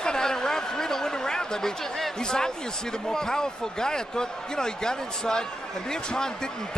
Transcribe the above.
At in round three to win the round. I mean, he's obviously the more powerful guy. I thought, you know, he got inside. Amir Khan didn't.